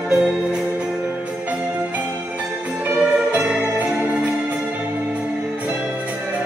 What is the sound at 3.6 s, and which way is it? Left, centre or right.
Music, right.